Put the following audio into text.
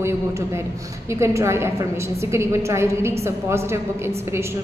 You go to bed. You can try affirmations. You can even try reading some positive book, inspirational.